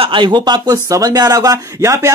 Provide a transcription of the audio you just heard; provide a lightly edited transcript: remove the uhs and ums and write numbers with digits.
I hope आपको समझ में आ रहा होगा। यहाँ पे।